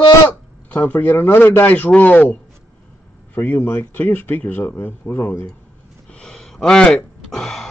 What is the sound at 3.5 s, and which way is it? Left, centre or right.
Speech, left.